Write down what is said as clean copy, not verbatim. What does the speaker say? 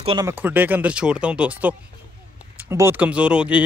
को ना मैं खुड्डे के अंदर छोड़ता हूँ दोस्तों, बहुत कमज़ोर हो गई।